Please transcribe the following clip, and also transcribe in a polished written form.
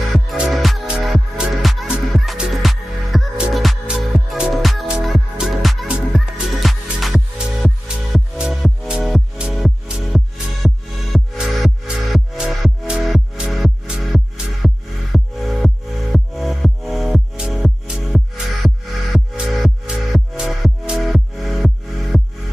(no speech)